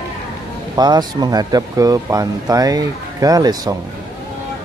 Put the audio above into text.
Pas menghadap ke Pantai Galesong.